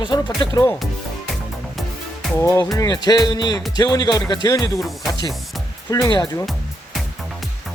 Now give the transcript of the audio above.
손을 번쩍 들어. 훌륭해. 재은이가 그러니까 재은이도 그렇고 같이 훌륭해 아주.